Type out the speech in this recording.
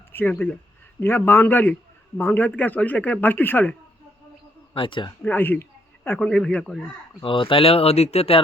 সেখান থেকে যে বাউন্ডারি থেকে চলছে এখানে 62 সালে। আচ্ছা। আসি এখন এই ভাষা করে। ও, তাহলে ওদিক থেকে।